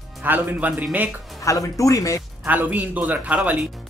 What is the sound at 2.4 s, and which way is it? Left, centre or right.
Speech, right.